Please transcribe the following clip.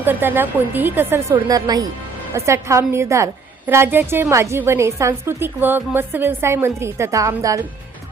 करताना कोणतीही कसर सोडणार नाही, असा ठाम निर्धार राज्याचे माजी वने, सांस्कृतिक व मत्स्यव्यवसाय मंत्री तथा आमदार.